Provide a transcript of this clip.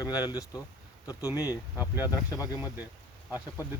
कमी झालेला दिसतो. तर तुम्ही आपल्या द्राक्षबागेमध्ये अशा पद्धती.